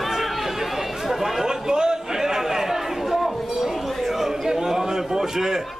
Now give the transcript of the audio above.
Pane Bože!